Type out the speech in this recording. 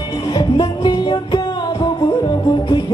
नोंनि अनगा गुबुन रावबो गैया।